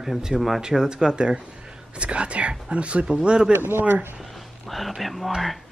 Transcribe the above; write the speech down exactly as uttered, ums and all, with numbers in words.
Him too much. Here, let's go out there. Let's go out there. Let him sleep a little bit more. A little bit more.